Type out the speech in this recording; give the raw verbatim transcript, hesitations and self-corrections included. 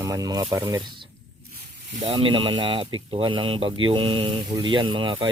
Naman mga farmers. Dami naman na apektuhan ng bagyong Julian mga.